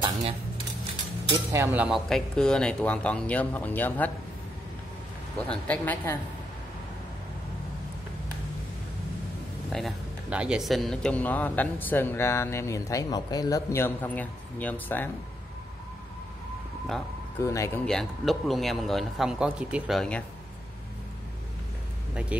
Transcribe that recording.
Tặng nha. Tiếp theo là một cây cưa này hoàn toàn nhôm, bằng nhôm hết, của thằng Techmax ha. Đây nè, đã vệ sinh, nói chung nó đánh sơn ra anh em nhìn thấy một cái lớp nhôm không nha, nhôm sáng. Đó, cưa này cũng dạng đúc luôn nha mọi người, nó không có chi tiết rời nha. Đây chỉ.